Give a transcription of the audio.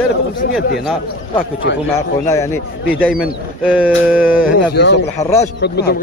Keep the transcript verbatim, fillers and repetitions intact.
ألف وخمسمية دينار. راكم تشوفوا مع خونا يعني اللي دائما آه هنا في سوق الحراش. خدمتهم.